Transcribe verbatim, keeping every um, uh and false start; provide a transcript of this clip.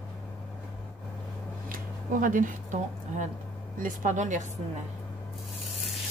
وغادي نحطو هاد l'espadon اللي غسلناه.